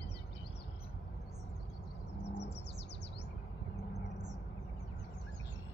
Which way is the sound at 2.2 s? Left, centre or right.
Left.